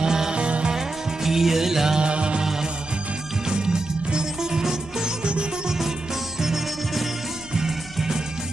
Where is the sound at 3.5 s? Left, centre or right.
Right.